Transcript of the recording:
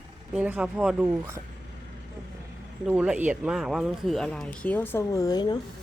นี่นะคะพ่อดูละเอียดมากว่ามันคืออะไรเคี้ยวเสวยเนาะ